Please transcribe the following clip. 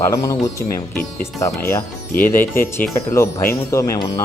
బలమును గూర్చి మేము కీర్తిస్తామయ్యా. ఏదైతే చీకటిలో భయముతో మేము ఉన్నామో.